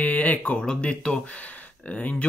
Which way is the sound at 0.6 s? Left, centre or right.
Centre.